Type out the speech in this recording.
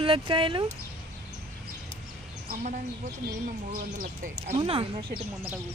ములక్కాయలు అమ్మడానికి పోతే మినిమం 300 వస్తాయి. అవునా? యూనివర్సిటీ ముందర.